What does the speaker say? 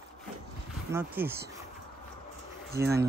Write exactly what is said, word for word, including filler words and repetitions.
Ну, кись. Зина не.